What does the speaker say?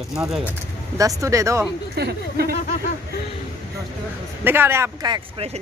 कितना देगा? 10 तो दे दो। दिखा रहे आपका एक्सप्रेशन।